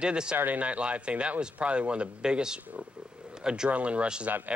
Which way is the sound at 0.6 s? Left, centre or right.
Right.